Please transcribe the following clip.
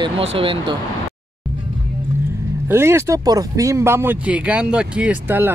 Hermoso evento. Listo, por fin vamos llegando. Aquí está la